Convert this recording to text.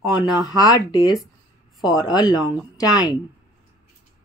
on a hard disk for a long time.